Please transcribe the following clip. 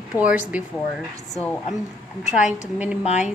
pores before, so I'm trying to minimize.